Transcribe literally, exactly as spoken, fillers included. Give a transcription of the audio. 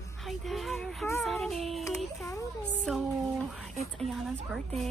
Hi there, happy Saturday. So it's Ayana's birthday.